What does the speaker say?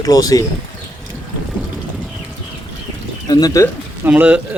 Close ചെയ്യുക. എന്നിട്ട് നമ്മൾ